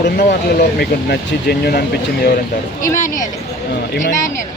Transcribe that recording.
ఇప్పుడున్న వాటిలో మీకు నచ్చి జెన్యున్ అనిపించింది ఎవరంటారు? ఇమాన్యుయల్. ఇమాన్యుయల్.